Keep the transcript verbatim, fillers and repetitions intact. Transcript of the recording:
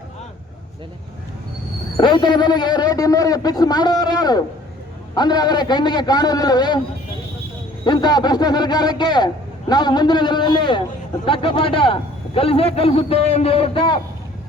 ರೈತರ ಬೆಲೆಗೆ rate ಇನ್ನೂರಿಗೆ fix ಮಾಡುವವರು ಯಾರು ಅಂದ್ರೆ ಅವರ ಕಣ್ಣಿಗೆ ಕಾಣುವುದಿಲ್ಲವೇ? ಇಂತಹ ಭ್ರಷ್ಟ ಸರ್ಕಾರಕ್ಕೆ ನಾವು ಮುಂದಿನ ದಿನದಲ್ಲಿ ತಕ್ಕ ಪಾಠ ಕಲಿಸೇ ಕಲಿಸುತ್ತೇವೆ ಎಂದು ಹೇಳುತ್ತಾ.